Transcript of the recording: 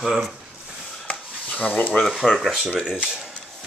Just gonna have a look where the progress of it is.